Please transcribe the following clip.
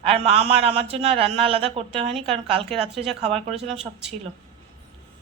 আর মা আমার জন্য আর রান্না আলাদা করতে হয়নি, কারণ কালকে রাত্রে যা খাবার করেছিলাম সব ছিল।